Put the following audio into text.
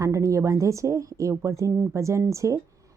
ખાંડણીએ બાંધે છે એ ઉપરથી ભજન છે.